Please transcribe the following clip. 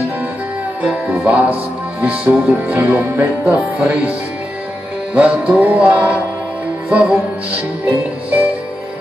Du weißt, wieso du Kilometer frisst, weil du auch verwunschen bist.